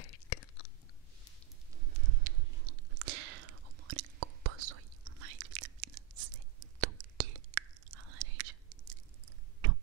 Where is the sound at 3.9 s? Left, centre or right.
Right.